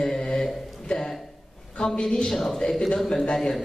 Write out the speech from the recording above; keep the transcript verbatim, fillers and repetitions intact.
The combination of the epidermal barrier.